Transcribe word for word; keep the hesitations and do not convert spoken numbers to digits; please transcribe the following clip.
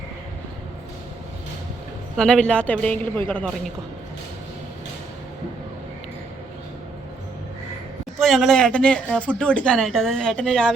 നനവില്ലാത്ത എവിടെയെങ്കിലും പോയി കിടന്നുറങ്ങിക്കോ. ഇപ്പോൾ ഞങ്ങൾ ഏട്ടന് ഫുഡ് കൊടുക്കാനായിട്ട്, അതായത് ഏട്ടന് രാവിലെ.